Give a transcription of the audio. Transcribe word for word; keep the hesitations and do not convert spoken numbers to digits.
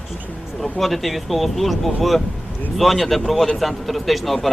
Проходити військову службу в зоні, де проводиться антитерористична операція.